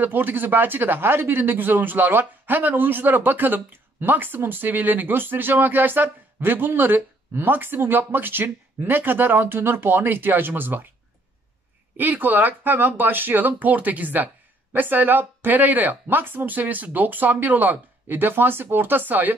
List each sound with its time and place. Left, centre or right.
0.0 s speech: right
12.0 s speech: right